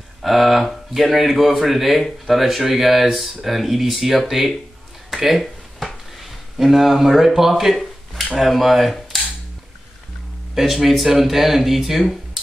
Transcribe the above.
Getting ready to go out for today. Thought I'd show you guys an EDC update. Okay. In my right pocket, I have my Benchmade 710 and D2.